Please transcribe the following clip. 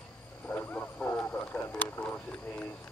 A total of 4 cross country, of course, it is.